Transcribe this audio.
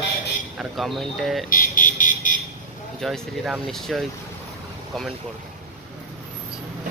আর কমেন্টে জয় শ্রীরাম নিশ্চয়ই কমেন্ট করবে।